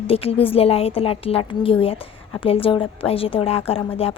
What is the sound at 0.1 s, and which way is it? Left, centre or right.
A woman's voice, left.